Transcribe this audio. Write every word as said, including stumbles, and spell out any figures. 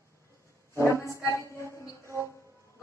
નમસ્કાર વિદ્યાર્થી મિત્રો.